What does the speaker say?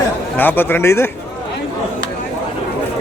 42. இது?